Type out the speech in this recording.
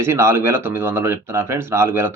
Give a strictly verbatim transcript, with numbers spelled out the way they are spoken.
నాలుగు వేల తొమ్మిది వందలు చెప్తున్నారు ఫ్రెండ్స్. నాలుగు వేల.